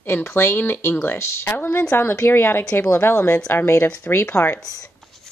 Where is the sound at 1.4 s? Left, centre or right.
Left.